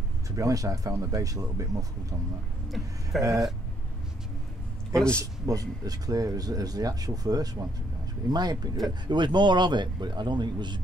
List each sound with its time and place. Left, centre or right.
0.4 s speech: right
3.2 s speech: right
4.9 s speech: centre
5.2 s speech: right
8.3 s speech: right
9.0 s speech: right